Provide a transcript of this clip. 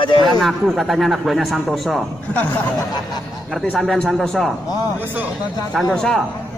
Dia ngaku katanya anak buahnya Santoso. Ngerti sampean Santoso? Santoso.